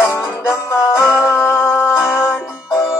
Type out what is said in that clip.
Nararamdaman.